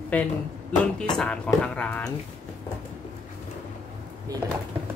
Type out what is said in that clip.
เป็นรุ่นที่ 3 ของทางร้าน นี่เลย